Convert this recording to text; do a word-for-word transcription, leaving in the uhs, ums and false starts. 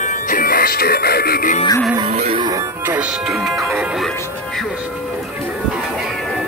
The master added a new layer of dust and cobwebs just for your arrival.